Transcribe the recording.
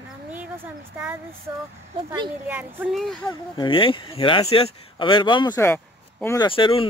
Amigos, amistades o familiares. Muy bien, gracias. A ver, vamos a hacer un